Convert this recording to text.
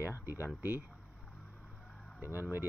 Ya, diganti dengan media.